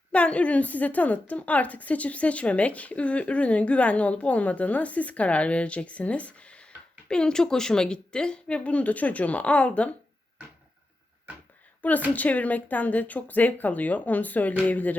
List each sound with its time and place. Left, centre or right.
0.1 s a woman's voice: left
11.8 s a woman's voice: left